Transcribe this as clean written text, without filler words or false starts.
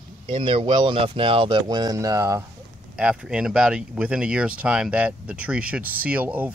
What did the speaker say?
In there well enough now that when within a year's time, that the tree should seal over.